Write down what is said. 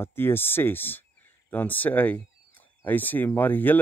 Matteus 6, dan sê hy sê, maar julle